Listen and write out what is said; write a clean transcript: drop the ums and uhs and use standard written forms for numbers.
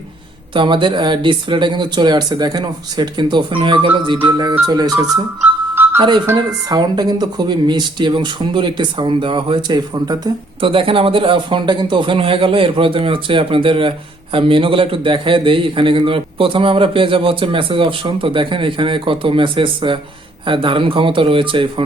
তো আমাদের ডিসপ্লেটা কিন্তু চলে আসছে, দেখেন সেট কিন্তু ওপেন হয়ে গেল, জিডিএল চলে এসেছে। আর এই ফোনের সাউন্ডটা কিন্তু খুবই মিষ্টি এবং সুন্দর একটি সাউন্ড দেওয়া হয়েছে এই ফোনটাতে। তো দেখেন আমাদের ফোনটা কিন্তু ওপেন হয়ে গেল। এরপরে আমি হচ্ছে আপনাদের মেনুগুলো একটু দেখাই দেই। এখানে কিন্তু প্রথমে আমরা পেয়ে যাবো হচ্ছে মেসেজ অপশন। তো দেখেন এখানে কত মেসেজ ধারণ ক্ষমতা রয়েছে এই ফোন।